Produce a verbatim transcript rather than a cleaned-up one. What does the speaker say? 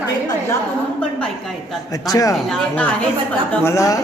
बदलापूरहून पण बायका येतात अच्छा. बांधायला. आता आहे स्पर्धा. मला.